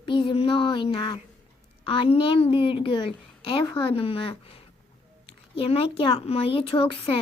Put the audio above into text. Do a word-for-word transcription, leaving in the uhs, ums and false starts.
Bizimle oynar. Annem Birgül, ev hanımı. Yemek yapmayı çok sever.